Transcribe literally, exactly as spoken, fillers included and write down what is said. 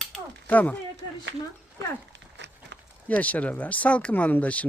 Al, Tamam. Kimseye karışma. Gel. Yaşar'a ver. Salkım Hanım da şimdi.